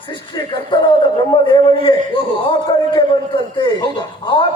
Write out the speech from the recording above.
ಸೃಷ್ಟಿಕರ್ತನಾದ ಬ್ರಹ್ಮದೇವನಿಗೆ ಆಕಳಿಕೆ ಬಂತಂತೆ. ಹೌದಾ? ಆ.